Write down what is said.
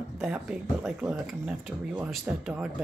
That big, but like, look, I'm gonna have to rewash that dog bed.